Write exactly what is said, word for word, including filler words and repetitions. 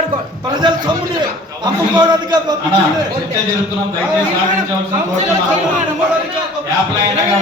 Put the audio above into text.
ప్రజల సొమ్ముని అమ్ముకోవడానికి పంపించింది. చర్చ జరుగుతున్నాం, దయచేసి సహకరించవలసిన కోరుతున్నాము. అమ్ముకోవడానికి. యాప్లైన.